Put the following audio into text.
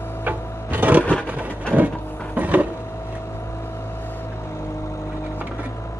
(no speech)